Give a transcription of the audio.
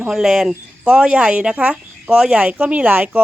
ฮอลแลนด์กอใหญ่นะคะกอใหญ่ก็มีหลายกอ